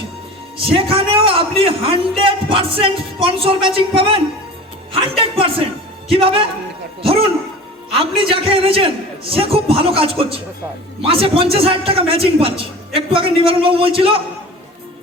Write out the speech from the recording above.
সেখানেও আপনি 100% sponsor matching পাবেন, 100%। কিভাবে? ধরুন আপনি যাকে এনেছেন সে খুব ভালো কাজ করছে, মাসে 50,000 টাকা ম্যাচিং পাচ্ছে। একটু আগে নিবারণবাবু বলছিল।